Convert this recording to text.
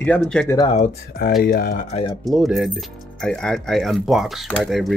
If you haven't checked it out, I uploaded, I unboxed, right? I